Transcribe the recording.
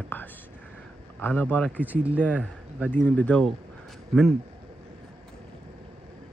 نقاش. على بركة الله غادي نبداو من.